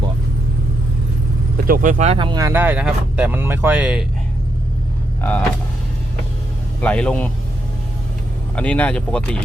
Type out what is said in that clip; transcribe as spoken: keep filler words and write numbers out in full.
เบาะ กระจกไฟฟ้าทำงานได้นะครับ แต่มันไม่ค่อย อา ไหลลง อันนี้น่าจะปกติ